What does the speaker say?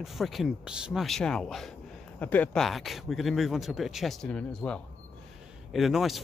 And frickin' smash out a bit of back. We're going to move on to a bit of chest in a minute as well. In a nice